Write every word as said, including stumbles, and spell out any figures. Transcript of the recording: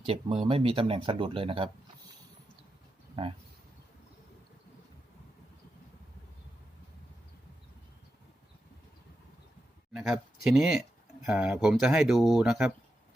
เจ็บมือไม่มีตำแหน่งสะดุดเลยนะครับ นะ นะครับ ทีนี้ ผมจะให้ดูนะครับ